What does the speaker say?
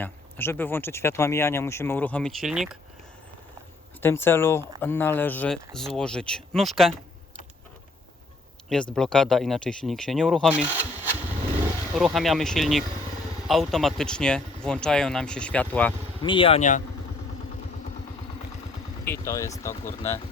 Żeby włączyć światła mijania, musimy uruchomić silnik. W tym celu należy złożyć nóżkę. Jest blokada, inaczej silnik się nie uruchomi. Uruchamiamy silnik. Automatycznie włączają nam się światła mijania. I to jest to górne.